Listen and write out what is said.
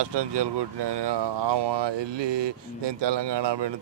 రాష్ట్రం చేలుకొట్టిన ఆమె వెళ్ళి నేను తెలంగాణ పోయిన.